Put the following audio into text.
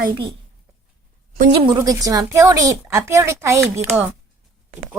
타입이 뭔지 모르겠지만 페어리 타입 이거 입고.